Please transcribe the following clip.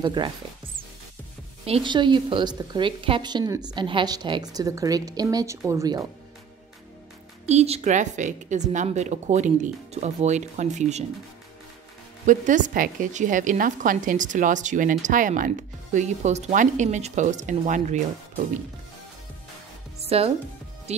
Graphics. Make sure you post the correct captions and hashtags to the correct image or reel. Each graphic is numbered accordingly to avoid confusion. With this package, you have enough content to last you an entire month, where you post one image post and one reel per week. So, do